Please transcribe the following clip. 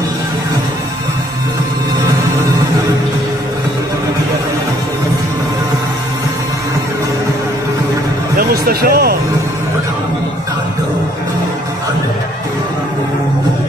يا مستشار.